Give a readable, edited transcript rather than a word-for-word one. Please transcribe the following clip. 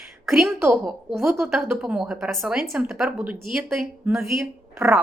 Крім того, у виплатах допомоги переселенцям тепер будуть діяти нові правила.